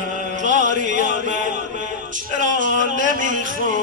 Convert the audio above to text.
قاری من چرا نمی‌خوری؟